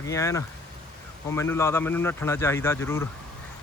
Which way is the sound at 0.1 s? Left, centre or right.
Centre.